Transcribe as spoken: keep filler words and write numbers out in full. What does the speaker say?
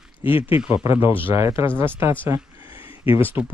И тыква продолжает разрастаться и выступает.